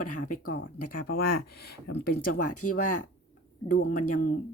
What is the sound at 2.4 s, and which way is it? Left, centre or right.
Speech, left.